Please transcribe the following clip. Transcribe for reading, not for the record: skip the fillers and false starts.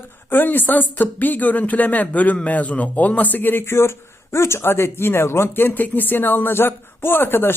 Ön lisans tıbbi görüntüleme bölüm mezunu olması gerekiyor. 3 adet yine röntgen teknisyeni alınacak. Bu arkadaş.